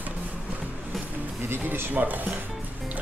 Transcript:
ギリギリ閉まる。